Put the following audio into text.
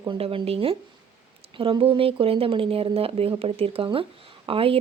கொண்ட வண்டிங்க. ரொம்பவுமே குறைந்த மணி நேரம் தான் உபயோகப்படுத்தியிருக்காங்க. 1000.